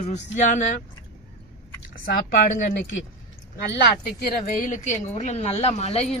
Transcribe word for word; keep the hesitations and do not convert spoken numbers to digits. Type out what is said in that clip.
ருசியான சாப்பாடுங்க இன்னைக்கு. நல்லா அட்டிக்கிற வெயிலுக்கு எங்கள் ஊரில் நல்லா மழையும்.